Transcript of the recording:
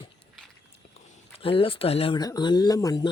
നല്ല സ്ഥലം ഇവിടെ, നല്ല മണ്ണാണ്.